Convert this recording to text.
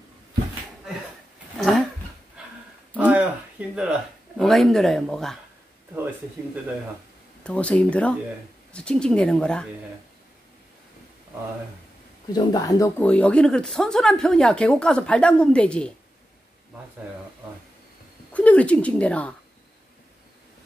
어? 아유, 힘들어. 뭐가 힘들어요, 뭐가? 더워서 힘들어요. 더워서 힘들어? 예. 그래서 찡찡대는 거라? 예. 아유. 그 정도 안 덥고 여기는 그래도 선선한 편이야. 계곡 가서 발 담그면 되지. 맞아요. 근데 그래 찡찡대나?